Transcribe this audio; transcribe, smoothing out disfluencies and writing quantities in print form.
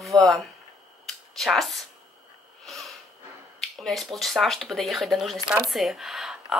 В час. У меня есть полчаса, чтобы доехать до нужной станции.